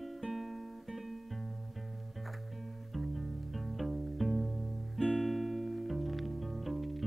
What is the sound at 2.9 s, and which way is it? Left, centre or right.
Music, centre.